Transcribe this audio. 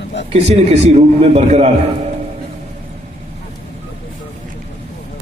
किसी न किसी रूप में बरकरार है।